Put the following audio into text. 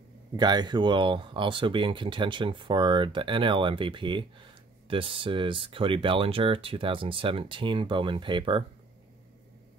Guy who will also be in contention for the NL MVP. This is Cody Bellinger, 2017 Bowman paper.